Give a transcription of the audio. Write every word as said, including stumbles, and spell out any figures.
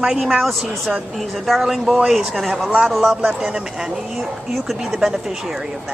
Mighty Mouse, he's a, he's a darling boy. He's gonna have a lot of love left in him, and you, you could be the beneficiary of that.